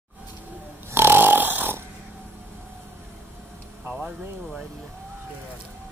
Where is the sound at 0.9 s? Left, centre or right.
Right.